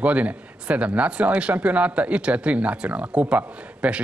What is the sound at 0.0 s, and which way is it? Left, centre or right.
Speech, right.